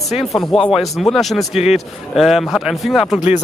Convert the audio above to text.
10 von Huawei ist ein wunderschönes Gerät, hat einen Fingerabdruckleser.